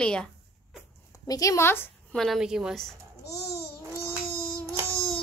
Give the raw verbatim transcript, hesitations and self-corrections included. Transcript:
Ya. Mickey Mouse? Mana Mickey Mouse?